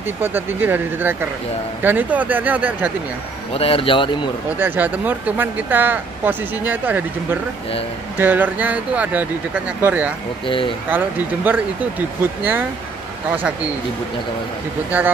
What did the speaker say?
Tipe tertinggi dari D-Tracker. Ya. Dan itu OTR-nya OTR Jatim ya. OTR Jawa Timur. OTR Jawa Timur, cuman kita posisinya itu ada di Jember. Ya. Dealernya itu ada di dekatnya Gor ya. Oke. Kalau di Jember itu di bootnya Kawasaki. Di bootnya Kawasaki. Di bootnya.